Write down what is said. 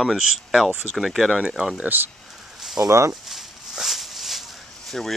Elf is going to get on this. Hold on. Here we